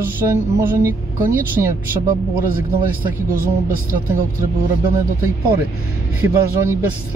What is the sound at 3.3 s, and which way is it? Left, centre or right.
Speech, right.